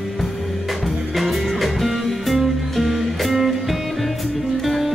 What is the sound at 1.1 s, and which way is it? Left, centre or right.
Music, centre.